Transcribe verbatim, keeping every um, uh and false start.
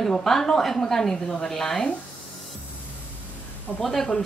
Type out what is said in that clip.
Από πάνω έχουμε κάνει ήδη το overline, οπότε ακολουθούμε.